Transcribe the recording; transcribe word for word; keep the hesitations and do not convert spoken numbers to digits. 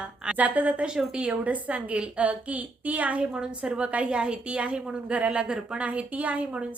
जाता जाता शेवटी एवढंच सांगेल की ती आहे म्हणून सर्व काही आहे, ती आहे म्हणून घराला घरपण आहे, ती आहे म्हणून.